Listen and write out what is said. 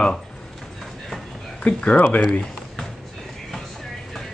Good girl, baby.